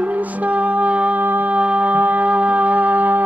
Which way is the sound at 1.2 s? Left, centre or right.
Right.